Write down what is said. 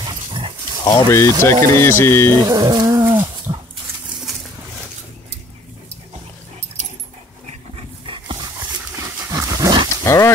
Harvey, take it easy. All right.